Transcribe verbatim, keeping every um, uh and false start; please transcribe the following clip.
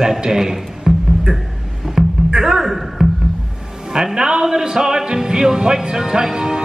That day. And now that his heart didn't feel quite so tight,